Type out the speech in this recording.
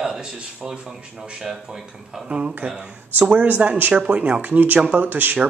Yeah, this is fully functional SharePoint component. Oh, okay. So where is that in SharePoint now? Can you jump out to SharePoint?